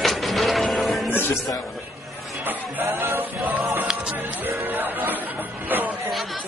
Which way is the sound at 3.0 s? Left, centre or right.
Right.